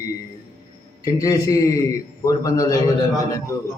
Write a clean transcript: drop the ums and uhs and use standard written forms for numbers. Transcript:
Tent వేసి కోడి పందాలు జరిగేదానికి.